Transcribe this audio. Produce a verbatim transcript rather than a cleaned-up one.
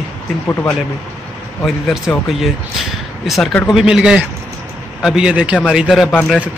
Input वाले में, और इधर से होकर ये इस सर्किट को भी मिल गए। अभी ये देखिए हमारे इधर बन रहे थे।